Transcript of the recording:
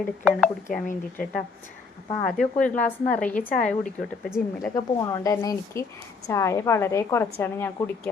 എടുക്കുകയാണ് കുടിക്കാൻ വേണ്ടിയിട്ട് കേട്ടോ. അപ്പോൾ ആദ്യമൊക്കെ ഒരു ഗ്ലാസ് നിറയെ ചായ കുടിക്കും കേട്ടോ. ഇപ്പോൾ ജിമ്മിലൊക്കെ പോകണോണ്ട് തന്നെ എനിക്ക് ചായ വളരെ കുറച്ചാണ് ഞാൻ കുടിക്കുക.